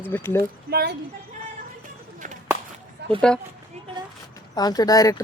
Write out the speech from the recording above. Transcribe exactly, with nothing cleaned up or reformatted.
भेटलं. कुठं? आमचे डायरेक्टर.